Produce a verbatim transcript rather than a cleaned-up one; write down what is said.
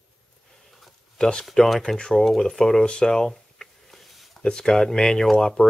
Dusk dawn control with a photocell. It's got manual operation.